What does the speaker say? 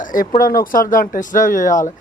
ఎప్పుడన్నా ఒకసారి దాన్ని టెస్ట్ డ్రైవ్ చేయాలి.